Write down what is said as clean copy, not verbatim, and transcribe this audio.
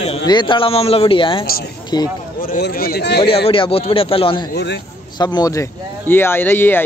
रेत वाला मामला बढ़िया है, ठीक, बढ़िया बढ़िया, बहुत बढ़िया पहलवान है, सब मौज है। ये आए रे, ये आए।